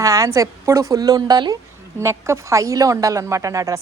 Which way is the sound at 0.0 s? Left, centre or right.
Centre.